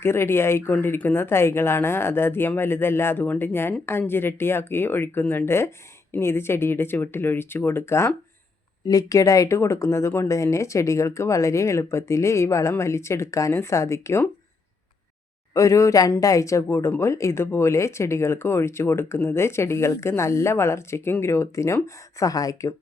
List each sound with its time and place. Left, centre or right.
0.0 s speech: left
8.9 s speech: left
15.5 s speech: left
22.2 s speech: left